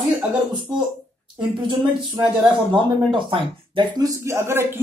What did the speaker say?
फिर अगर उसको इम्प्रिजनमेंट सुनाया जा रहा है for non payment of fine, that means कि अगर